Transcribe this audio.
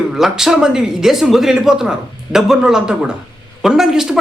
లక్షల మంది ఈ దేశం వదిలి వెళ్ళిపోతున్నారు. డబ్బున్న వాళ్ళంతా కూడా ఉండడానికి ఇష్టపడ.